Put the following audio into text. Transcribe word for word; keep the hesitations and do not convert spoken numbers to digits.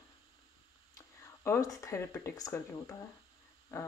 अर्थ therapeutics करके होता है।